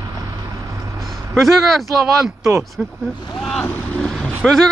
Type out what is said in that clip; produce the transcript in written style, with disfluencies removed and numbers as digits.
Pysykö sulla vanttuus? Pysykö?